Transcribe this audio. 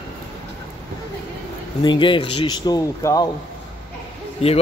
Ninguém registou o local. E agora